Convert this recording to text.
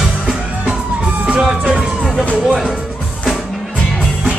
This is John Taylor's crew number one.